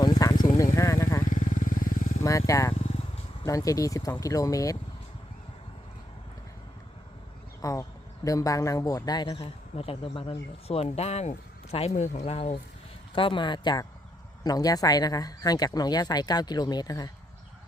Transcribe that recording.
น 3015 นะคะ มาจาก ดอนเจดี 12 กิโลเมตร ออกเดิมบางนางบวชได้นะคะ มาจากเดิมบางนางบวชส่วนด้านซ้ายมือของเรา ก็มาจาก หนองยาไซนะคะ ห่างจากหนองยาไซ 9 กิโลเมตรนะคะ